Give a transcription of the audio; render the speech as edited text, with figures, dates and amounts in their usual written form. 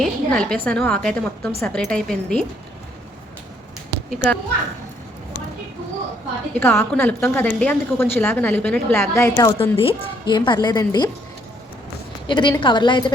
నలిపేసాను, ఆకైతే మొత్తం సెపరేట్ అయిపోయింది. ఇక ఆకు నలుపుతాం కదండి, అందుకు కొంచెం ఇలాగ నలిగిపోయినట్టు బ్లాక్గా అయితే అవుతుంది, ఏం పర్లేదండి. ఇక దీన్ని కవర్లో అయితే.